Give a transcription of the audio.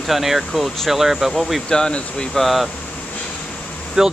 Ton air-cooled chiller, but what we've done is we've filled